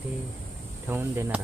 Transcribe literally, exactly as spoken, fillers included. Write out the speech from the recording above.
ते ठेवून देणार.